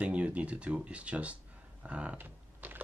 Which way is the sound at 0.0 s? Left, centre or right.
Centre.